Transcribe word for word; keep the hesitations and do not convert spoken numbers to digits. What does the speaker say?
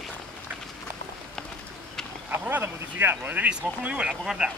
Ha provato a modificarlo, avete visto? Qualcuno di voi l'ha guardato?